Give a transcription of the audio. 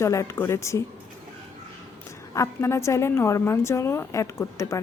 জল অ্যাড করেছি। আপনারা চাইলে নর্মাল জলও অ্যাড করতে পারেন।